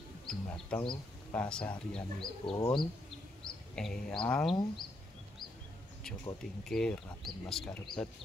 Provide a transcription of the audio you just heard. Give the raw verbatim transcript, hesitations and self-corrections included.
Dumateng pasareanipun Eyang Joko Tingkir, Raden Mas Karebet.